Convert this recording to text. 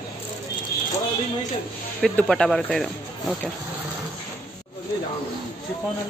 With ದುಪ್ಪಟ್ಟ ಬರುತ್ತೆ ಇದು. Okay.